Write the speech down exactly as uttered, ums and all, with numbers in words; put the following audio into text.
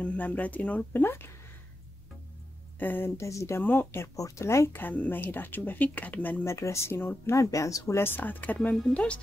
መምረጥ ይኖርብናል። እንደዚህ ደግሞ airport ላይ ከመሄዳችን በፊት ቀድመን መድረስ ይኖርብናል። ቢያንስ ሁለት ሰዓት ቀድመን ብንደርስ።